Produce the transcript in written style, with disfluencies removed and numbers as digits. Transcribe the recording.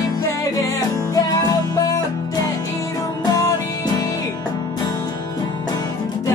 Baby 頑張っているのに。